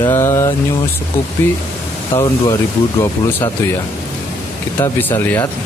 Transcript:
New Scoopy tahun 2021 ya. Kita bisa lihat.